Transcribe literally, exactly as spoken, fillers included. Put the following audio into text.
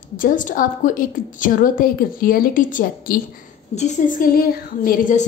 Just आपको एक ज़रूरत है एक रियलिटी चेक की, जिस चीज़ के लिए मेरे जैसे।